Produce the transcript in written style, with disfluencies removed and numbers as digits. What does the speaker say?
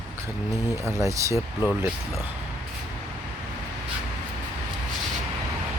คันนี้อะไรเชฟโรเลตเหรอ?